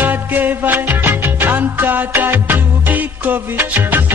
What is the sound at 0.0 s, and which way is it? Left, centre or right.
Music, right.